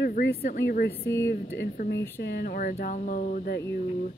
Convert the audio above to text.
You've recently received information or a download that you